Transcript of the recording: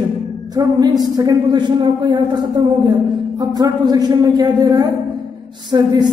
Third means second projection आपको यहाँ तक खत्म हो गया। अब थर्ड प्रोजेक्शन में क्या दे रहा है?